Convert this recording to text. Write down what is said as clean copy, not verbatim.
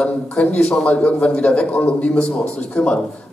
Dann können die schon mal irgendwann wieder weg und um die müssen wir uns nicht kümmern.